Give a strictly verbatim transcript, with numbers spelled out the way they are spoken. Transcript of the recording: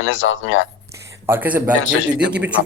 Lazım yani. Arkadaşlar, Berke'nin dediği gibi çünkü.